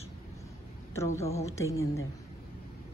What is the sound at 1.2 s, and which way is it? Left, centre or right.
Speech, centre.